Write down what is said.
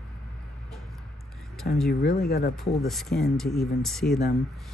Sometimes you really got to pull the skin to even see them.